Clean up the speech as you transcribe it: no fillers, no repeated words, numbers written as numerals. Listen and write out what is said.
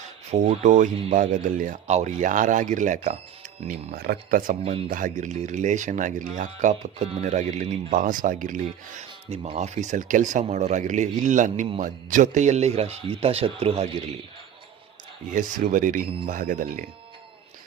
Photo ಹಿಂಭಾಗದಲ್ಲಿ ಅವ್ರು ಯಾರಾಗಿರಲಿ ಅಕ್ಕ, ನಿಮ್ಮ ರಕ್ತ ಸಂಬಂಧ ಆಗಿರಲಿ, ರಿಲೇಷನ್ ಆಗಿರಲಿ, ಅಕ್ಕಪಕ್ಕದ ಮನೆಯವರಾಗಿರಲಿ, ನಿಮ್ಮ ಬಾಸ್ ಆಗಿರಲಿ, ನಿಮ್ಮ ಆಫೀಸಲ್ಲಿ ಕೆಲಸ ಮಾಡೋರಾಗಿರಲಿ, ಇಲ್ಲ ನಿಮ್ಮ ಜೊತೆಯಲ್ಲೇ ಇರೋ ಹಿತಶತ್ರು ಆಗಿರಲಿ, ಹೆಸರು ಬರೀರಿ ಹಿಂಭಾಗದಲ್ಲಿ.